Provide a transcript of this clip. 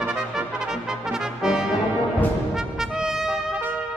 (no speech)